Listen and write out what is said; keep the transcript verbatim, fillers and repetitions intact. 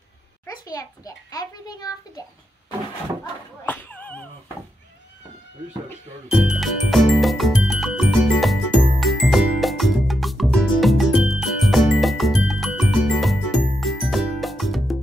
First we have to get everything off the deck. Oh boy. No. I used to have starter.